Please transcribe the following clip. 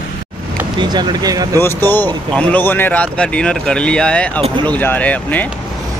तीन चार लड़के। दोस्तों हम लोगों ने रात का डिनर कर लिया है, अब हम लोग जा रहे हैं अपने।